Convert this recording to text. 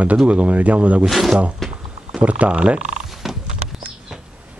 Come vediamo da questo portale.